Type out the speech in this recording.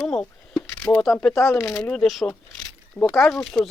Думав, бо там питали мене люди, що. Бо кажуть, що